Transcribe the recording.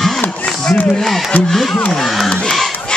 Sniff it out for Midland.